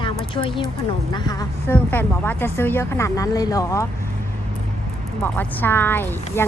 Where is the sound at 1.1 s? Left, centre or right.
Centre.